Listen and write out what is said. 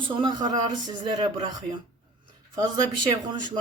Sona kararı sizlere bırakıyorum. Fazla bir şey konuşma.